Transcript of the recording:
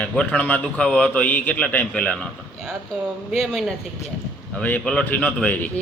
ગોઠણમાં દુખાવો હતો એ કેટલા ટાઈમ પહેલાંનો હતો? આ તો 2 મહિના થઈ ગયા. હવે એ પલોઠી નહોતી વૈરી.